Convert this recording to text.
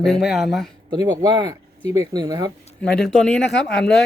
ดึงไปอ่านมา ตัวนี้บอกว่า G b 1นะครับ หมายถึงตัวนี้นะครับ อ่านเลย